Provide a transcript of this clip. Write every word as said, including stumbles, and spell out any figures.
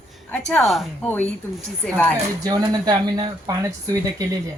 अच्छा, हो, ही तुमची सेवा आहे. जेवणानंतर आम्ही ना पाण्याची सुविधा केलेली आहे.